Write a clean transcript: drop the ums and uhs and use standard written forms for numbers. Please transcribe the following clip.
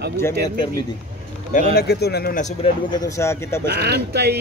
Jami' At-Tirmidhi. Aya ko na gioto na, no, na sobra 200 sa kitab a Sunni. Antaa i